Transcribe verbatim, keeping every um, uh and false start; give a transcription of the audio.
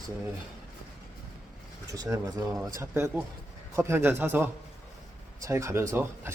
이제 주차장 가서 차 빼고 커피 한 잔 사서 차에 가면서 다시.